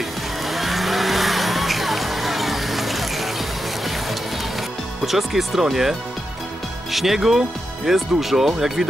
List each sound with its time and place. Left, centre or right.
0.5 s music: centre
5.0 s speech: centre